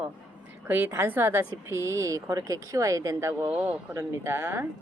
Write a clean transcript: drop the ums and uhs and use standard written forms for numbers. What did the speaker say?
거의 단수하다시피 그렇게 키워야 된다고 그럽니다.